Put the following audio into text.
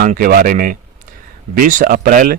के बारे में। 20 अप्रैल।